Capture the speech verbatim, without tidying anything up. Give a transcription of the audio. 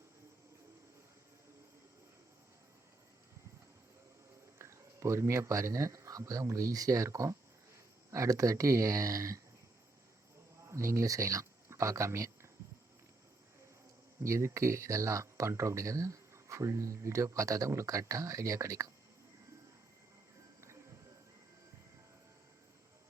பொறுமையாக பாருங்கள், அப்போ தான் உங்களுக்கு ஈஸியாக இருக்கும். அடுத்த வாட்டி நீங்களே செய்யலாம் பார்க்காமையே. எதுக்கு இதெல்லாம் பண்ணுறோம் அப்படிங்கிறது ஃபுல் வீடியோ பார்த்தா தான் உங்களுக்கு கரெக்டாக ஐடியா கிடைக்கும்.